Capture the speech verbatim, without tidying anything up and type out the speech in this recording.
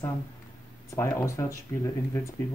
Zwei Auswärtsspiele in Vilsbiburg.